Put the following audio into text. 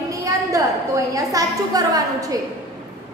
અંદર, તો અહીંયા સાચું કરવાનું છે.